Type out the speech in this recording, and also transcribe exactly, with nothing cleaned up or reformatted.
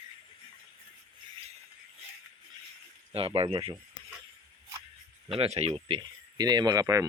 Mga farmers oh. Nana sayote. Kini mga farmers.